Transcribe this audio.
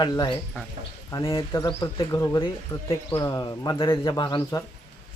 काढलेला आहे आणि त्याचा प्रत्येक घरोघरी प्रत्येक मतदार यादीच्या भागानुसार.